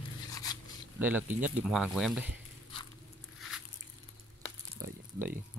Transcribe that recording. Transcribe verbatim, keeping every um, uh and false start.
Đây là kỳ nhất điểm hoàng của em đây. Đây, đây.